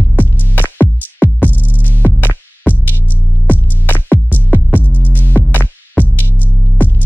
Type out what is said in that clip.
(no speech)